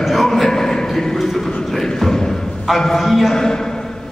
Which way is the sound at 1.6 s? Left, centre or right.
Centre.